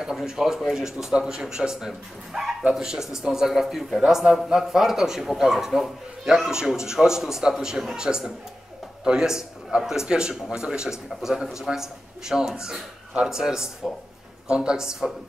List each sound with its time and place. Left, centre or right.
0.0 s speech: centre
1.9 s a man's voice: centre